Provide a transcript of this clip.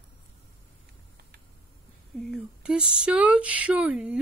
No, det er så.